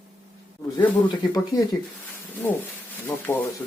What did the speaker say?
Друзі, я беру такий пакетик, ну, на палець.